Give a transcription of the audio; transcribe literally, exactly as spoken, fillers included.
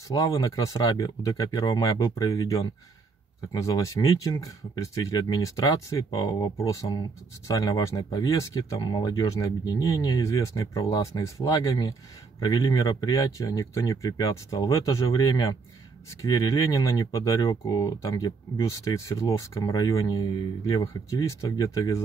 Славы на Красрабе у Д К первого мая был проведен, как называлось, митинг представителей администрации по вопросам социально важной повестки, там молодежное объединение, известные провластные с флагами, провели мероприятие, никто не препятствовал. В это же время в сквере Ленина неподалеку, там, где бюст стоит в Свердловском районе, левых активистов где-то вязали.